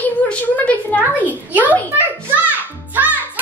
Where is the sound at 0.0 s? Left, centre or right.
Left.